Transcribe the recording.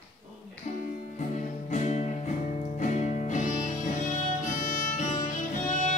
Okay.